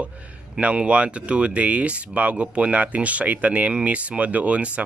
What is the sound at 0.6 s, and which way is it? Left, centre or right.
Speech, centre.